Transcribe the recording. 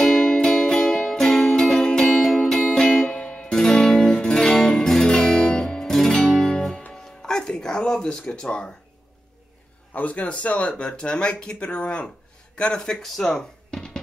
I think I love this guitar. I was going to sell it, but I might keep it around. Gotta fix.